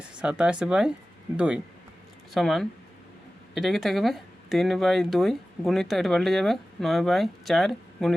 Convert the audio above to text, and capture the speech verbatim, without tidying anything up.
সাতাশ বাই দুই সমান এটা কি থাকবে তিন বাই দুই গুণিত, এটা পাল্টে যাবে নয় বাই চার গুণিত।